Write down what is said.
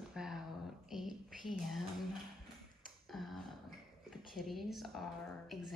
About 8 p.m. The kitties are